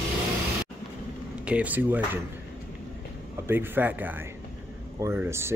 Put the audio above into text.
KFC legend, a big fat guy, ordered a